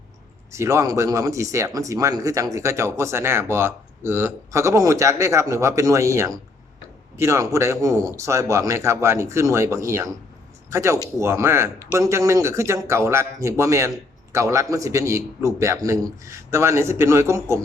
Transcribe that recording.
สิลองเบิ่งว่ามันสิแซ่บมันสิมันคือจั่งที่เขาเจ้าโฆษณาบ่ ข้อยก็บ่ฮู้จักเด้ครับนี่ว่าเป็นหน่วยอิหยัง พี่น้องผู้ใดฮู้ซอยบอกแหน่ครับว่านี่คือหน่วยบักอิหยัง เขาเจ้าคั่วมา เบิ่งจั่งหนึ่งก็คือจั่งเกาลัด นี่บ่แม่น เกาลัดมันสิเป็นอีกรูปแบบหนึ่ง แต่ว่านี่สิเป็นหน่วยกลมๆ